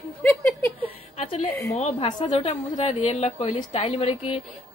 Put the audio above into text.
Actually ମୋ ଭାଷା ଯୋଉଟା, ମୁଁ ସେଟା ରିଏଲ କହିଲି, ଷ୍ଟାଇଲ ମାରିକି।